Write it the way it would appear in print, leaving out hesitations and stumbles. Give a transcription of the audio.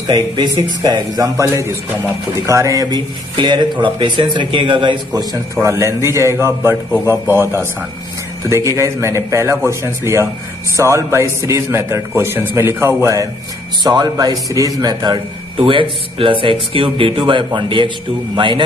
का एक बेसिक्स का एग्जांपल है जिसको हम आपको दिखा रहे हैं अभी। क्लियर है? थोड़ा पेशेंस रखिएगा गाइस, क्वेश्चन थोड़ा लेंदी जाएगा बट होगा बहुत आसान। तो देखिए गाइस, मैंने पहला क्वेश्चन लिया, solve by series method. Question में लिखा हुआ है solve by series method 2x plus x cube d2y upon dx2 minus।